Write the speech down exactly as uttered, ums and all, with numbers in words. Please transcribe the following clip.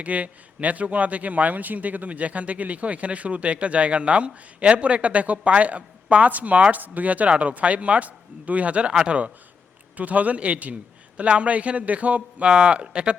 থেকে, নেত্রকোনা থেকে, ময়মনসিংহ থেকে, তুমি যেখান থেকে লিখো, এখানে শুরুতে একটা জায়গার নাম। এরপর একটা দেখো, পাঁচ মার্চ দুই হাজার আঠারো, ফাইভ মার্চ দুই হাজার আঠারো, two thousand eighteen. তাহলে আমরা এখানে দেখো একটা।